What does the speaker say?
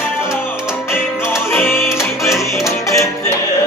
Ain't no easy way to get there.